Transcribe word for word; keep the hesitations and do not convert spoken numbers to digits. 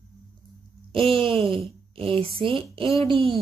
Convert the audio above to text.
ए, ए से एड़ी।